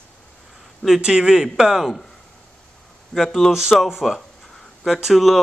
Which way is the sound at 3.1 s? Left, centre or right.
Centre.